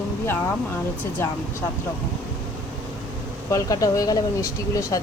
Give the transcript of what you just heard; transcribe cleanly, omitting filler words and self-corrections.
আম আর হচ্ছে জাম, 7 রকম। ফল কাটা হয়ে গেলে এবার মিষ্টিগুলো।